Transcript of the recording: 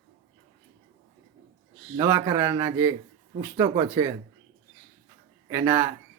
નવા કરારના જે પુસ્તકો છે એના.